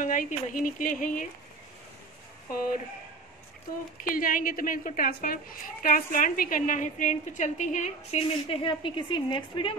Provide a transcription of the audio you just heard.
मंगाई थी वही निकले हैं ये, और तो खिल जाएंगे तो मैं इनको ट्रांसप्लांट भी करना है फ्रेंड। तो चलती हैं, फिर मिलते हैं अपनी किसी नेक्स्ट वीडियो में।